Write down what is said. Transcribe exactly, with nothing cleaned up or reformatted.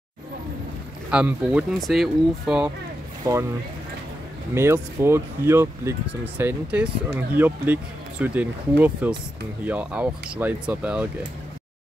Am Bodenseeufer von Meersburg, hier Blick zum Säntis und hier Blick zu den Kurfürsten, hier auch Schweizer Berge.